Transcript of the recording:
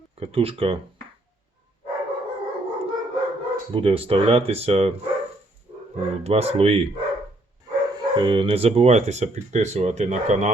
Катушка буде вставлятися у два слої. Не забувайтеся підписувати на канал.